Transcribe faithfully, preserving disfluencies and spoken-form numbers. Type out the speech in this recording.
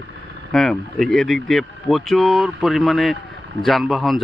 হ্যাঁ, এদিক দিয়ে প্রচুর পরিমাণে যানবাহন।